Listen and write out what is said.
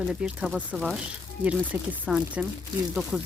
Böyle bir tavası var. 28 santim, 109.